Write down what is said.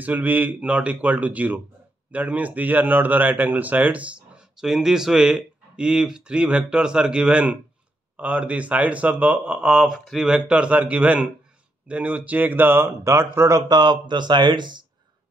This will be not equal to 0. That means these are not the right angle sides. So in this way, if three vectors are given or the sides of three vectors are given, then you check the dot product of the sides.